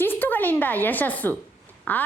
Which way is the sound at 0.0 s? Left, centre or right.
Left.